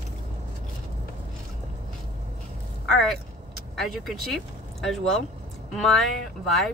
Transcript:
Alright, as you can see as well, my vibe.